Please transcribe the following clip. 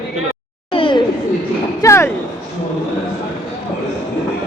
চল।